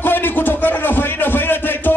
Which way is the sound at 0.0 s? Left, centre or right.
Left.